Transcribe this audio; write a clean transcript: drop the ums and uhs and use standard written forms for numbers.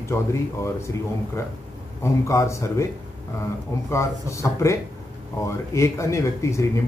चौधरी और श्री ओमकार सप्रे और एक अन्य व्यक्ति श्री।